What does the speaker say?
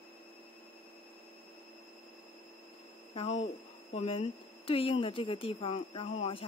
然后我们对应的这个地方，然后往下。